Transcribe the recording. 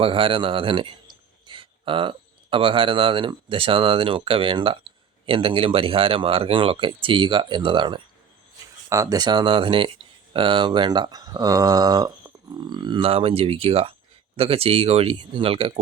അപഹാരനാഥന്, ആ അപഹാരനാഥനും ദശാനാഥനും ഒക്കെ വേണ്ട എന്തെങ്കിലും പരിഹാര മാർഗങ്ങളൊക്കെ ചെയ്യുക എന്നതാണ്. ആ ദശാനാഥനെ വേണ്ട നാമം ജപിക്കുക, ഇതൊക്കെ ചെയ്യുക വഴി നിങ്ങൾക്ക്.